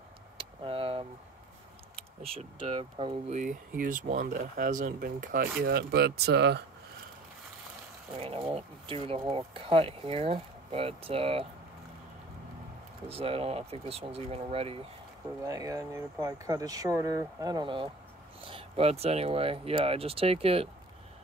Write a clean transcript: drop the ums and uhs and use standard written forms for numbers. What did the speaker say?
I should probably use one that hasn't been cut yet, but I mean, I won't do the whole cut here, but because I don't think this one's even ready for that yet. I need to probably cut it shorter. I don't know. But anyway, yeah, I just take it.